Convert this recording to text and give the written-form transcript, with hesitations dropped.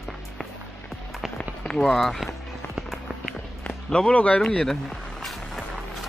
Wah. Lobo lo gairung ye da.